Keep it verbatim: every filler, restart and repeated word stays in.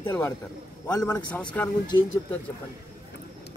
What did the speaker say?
వాడతారు. వాళ్ళు మనకి సంస్కారం గురించి ఏం చెప్తారు చెప్పండి?